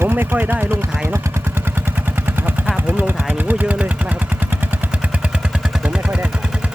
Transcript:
ผมไม่ค่อยได้ลงถ่ายเนาะ ครับถ้าผมลงถ่ายนี่โอ้เยอะเลยนะครับ ผมไม่ค่อยได้ถ่าย